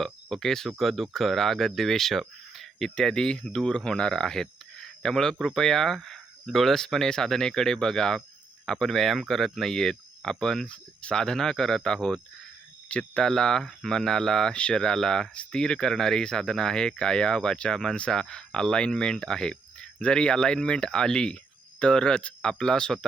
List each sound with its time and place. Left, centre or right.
0.0 s speech: centre
10.7 s speech: left
11.2 s speech: centre
14.5 s speech: left
14.8 s speech: centre